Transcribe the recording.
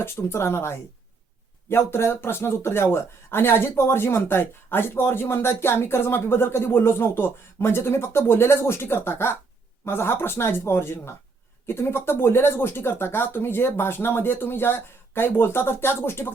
लक्ष तुमचं राहणार आहे? या प्रश्नाचं उत्तर द्यावं. आणि अजित पवारजी म्हणतायत की आम्ही कर्जमाफीबद्दल कधी बोललोच नव्हतो. म्हणजे तुम्ही फक्त बोललेल्याच गोष्टी करता का? माझा हा प्रश्न आहे अजित पवारजींना की तुम्ही फक्त बोललेल्याच गोष्टी करता का? तुम्ही जे भाषणामध्ये तुम्ही ज्या काही बोलता तर त्याच गोष्टी फक्त.